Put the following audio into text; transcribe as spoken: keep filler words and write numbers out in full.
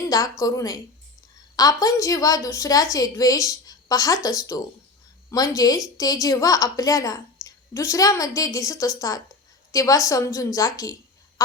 निंदा करू नये. आपण जेव्हा दुसऱ्याचे द्वेष पाहत असतो, म्हणजेच ते जेव्हा आपल्याला दुसऱ्यामध्ये दिसत असतात, तेव्हा समजून जा की.